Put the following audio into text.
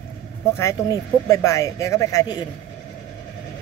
พอขายตรงนี้ปุ๊บบ่ายๆแกก็ไปขายที่อื่น